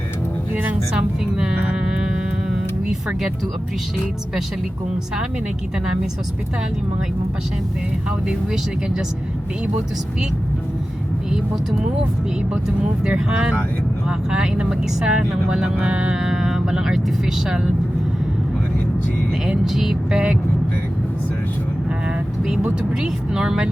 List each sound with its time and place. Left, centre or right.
0.5 s speech: right
1.4 s music: centre
11.3 s speech: centre
13.0 s speech: centre
19.3 s speech: centre
22.5 s speech: centre